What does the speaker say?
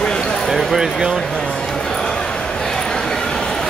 Everybody's going home.